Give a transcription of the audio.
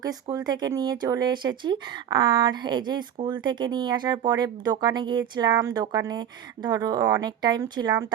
School থেকে নিয়ে চলে এসেছি। আর এই যে স্কুল থেকে নিয়ে আসার পরে দোকানে গিয়েছিলাম, দোকানে ধরো অনেক টাইম ছিলাম।